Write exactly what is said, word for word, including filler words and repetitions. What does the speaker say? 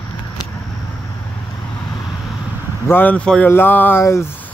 Running for your lives.